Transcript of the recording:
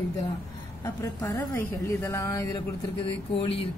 இதெல்லாம். அப்புறம் பறவைகள் இதெல்லாம் இதில் கொடுத்துருக்குது. கோழி.